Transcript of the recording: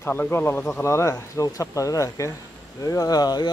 Thalang ko la ta khana re, zoo tshaj plaws na, ok.